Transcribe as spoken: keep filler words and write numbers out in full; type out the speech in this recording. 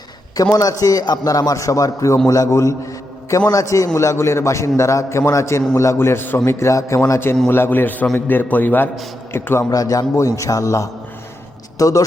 কেমন আছে আপনার আমার সবার প্রিয় মুলাগুল? কেমন আছে মুলাগুলের বাসিন্দারা? কেমন আছেন মুলাগুলের শ্রমিকরা? কেমন আছেন মুলাগুলের শ্রমিকদের পরিবার? একটু আমরা জানবো ইনশাআল্লাহ। তো।